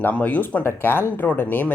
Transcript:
நம்ம யூஸ் பண்ணுற கேலண்டரோட நேம்.